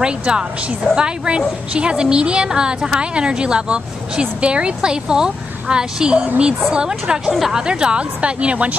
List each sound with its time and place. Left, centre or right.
0.0 s a woman's voice: centre
7.3 s a woman's voice: centre
7.6 s a woman's voice: centre